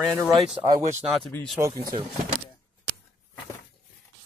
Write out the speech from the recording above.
Miranda rights. I wish not to be spoken to.